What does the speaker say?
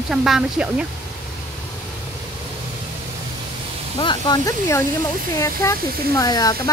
130 triệu nhé. Vâng ạ, còn rất nhiều những cái mẫu xe khác thì xin mời các bác.